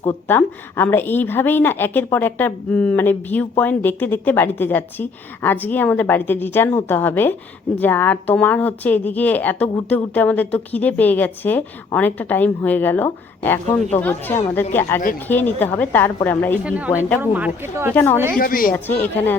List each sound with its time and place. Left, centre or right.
0.0 s speech: centre
16.6 s a woman's voice: centre
17.9 s speech: centre
18.3 s a woman's voice: left
18.7 s speech: centre